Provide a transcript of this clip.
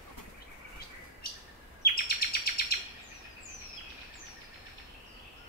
(no speech)